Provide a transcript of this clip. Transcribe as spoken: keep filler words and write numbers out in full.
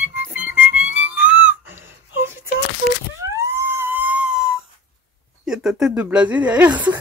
Oh putain, il y a ta tête de blasé derrière.